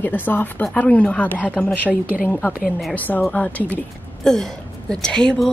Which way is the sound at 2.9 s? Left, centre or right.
Centre.